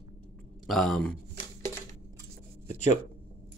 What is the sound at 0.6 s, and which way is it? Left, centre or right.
Speech, centre.